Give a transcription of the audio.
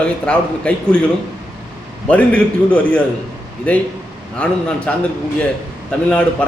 திராவிடத்தின் கைக்கூலிகளும் வரிந்து கட்டி கொண்டு வருகிறார்கள். இதை நானும் நான் சார்ந்திருக்கக்கூடிய தமிழ்நாடு.